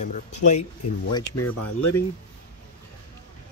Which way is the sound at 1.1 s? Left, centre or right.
Centre.